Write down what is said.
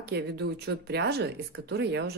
Я веду учет пряжи, из которой я уже